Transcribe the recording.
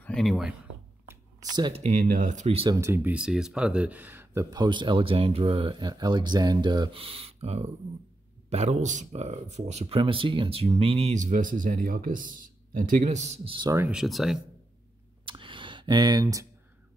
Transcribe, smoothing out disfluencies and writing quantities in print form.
Anyway, set in 317 BC. It's part of the post-Alexander battles for supremacy, and it's Eumenes versus Antigonus, sorry, I should say. And